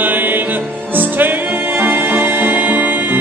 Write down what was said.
Stay.